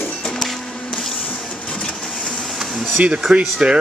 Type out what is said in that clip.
You can see the crease there.